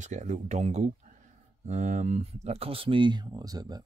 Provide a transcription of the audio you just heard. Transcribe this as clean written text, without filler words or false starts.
Just get a little dongle. That cost me, what was it, about